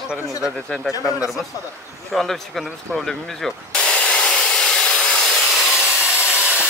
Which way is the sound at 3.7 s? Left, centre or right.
Centre.